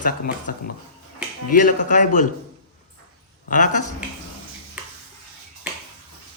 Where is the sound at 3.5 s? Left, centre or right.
Left.